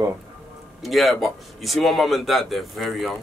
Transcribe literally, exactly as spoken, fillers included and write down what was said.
Well. Yeah, but you see my mum and dad, they're very young.